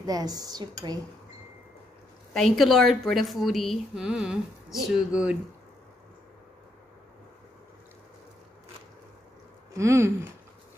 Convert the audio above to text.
This, syempre. Thank you, Lord, for the foodie. So good.